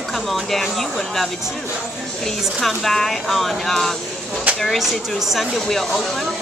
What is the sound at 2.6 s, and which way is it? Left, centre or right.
Speech, centre.